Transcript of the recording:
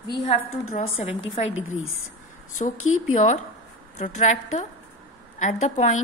We have to draw 75 degrees. So keep your protractor at the point.